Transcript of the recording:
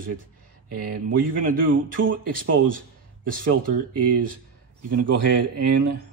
It. And what you're gonna do to expose this filter is you're gonna go ahead and